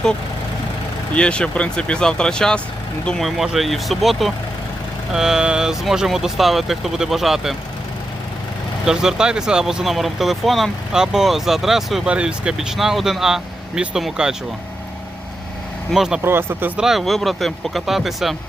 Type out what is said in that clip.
Штук. Є ще, в принципі, завтра час. Думаю, може, і в суботу зможемо доставити, хто буде бажати. Тож звертайтеся або за номером телефона, або за адресою Берегівська бічна 1А, місто Мукачево. Можна провести тест-драйв, вибрати, покататися.